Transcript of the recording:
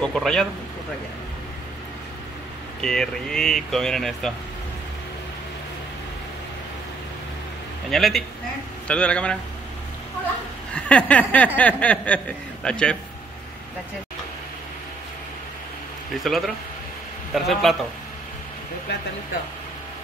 Coco rallado. Coco rallado. Qué rico, miren esto. Doña Leti, saluda a la cámara. Hola. La chef. La chef. ¿Listo el otro? Tercer plato. Tercer plato, listo.